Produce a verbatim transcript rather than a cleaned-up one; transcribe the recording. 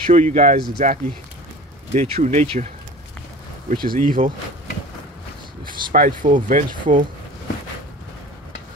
Show you guys exactly their true nature, which is evil, spiteful, vengeful.